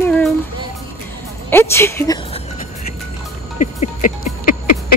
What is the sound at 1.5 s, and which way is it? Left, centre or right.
Speech, centre.